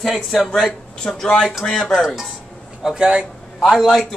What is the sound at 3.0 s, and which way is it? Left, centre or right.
Speech, right.